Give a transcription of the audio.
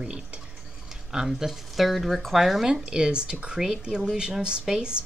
The third requirement is to create the illusion of space.